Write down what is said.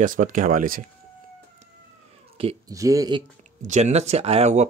Aswad के हवाले से कि ये एक जन्नत से आया हुआ।